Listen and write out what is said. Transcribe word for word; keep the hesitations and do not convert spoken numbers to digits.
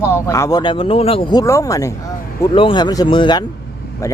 เอาบ่ได้มันนู่นเฮาก็ขุดลงมานี่ เออ ขุดลงให้มันเสมอกัน.